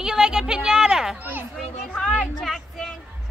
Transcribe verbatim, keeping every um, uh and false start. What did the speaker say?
You like a piñata. Swing it hard, Jackson.